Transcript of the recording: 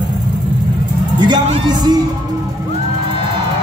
You got me, DC?